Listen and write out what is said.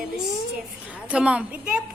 Tamam. Bir de.